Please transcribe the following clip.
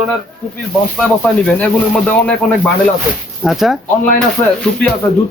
ধরনের টুপি বস্তায় বস্তায় নিবেন, এগুলোর মধ্যে অনেক অনেক বান্ডেল আছে। আচ্ছা, অনলাইন আছে, টুপি আছে, জুতা।